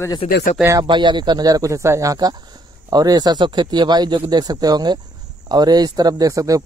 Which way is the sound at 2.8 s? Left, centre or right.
Right.